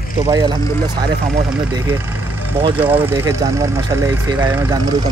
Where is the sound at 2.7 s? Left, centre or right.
Centre.